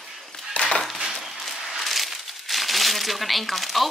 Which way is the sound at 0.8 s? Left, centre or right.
Centre.